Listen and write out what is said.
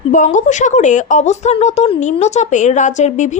বঙ্গোপসাগরে অবস্থানরত নিম্নচাপে রাজ্যের বিভিন্ন